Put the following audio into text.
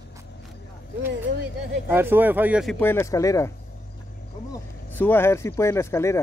A ver, sube, Fabio, a ver si puede la escalera. ¿Cómo? Suba a ver si puede la escalera.